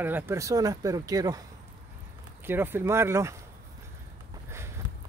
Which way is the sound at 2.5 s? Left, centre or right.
Centre.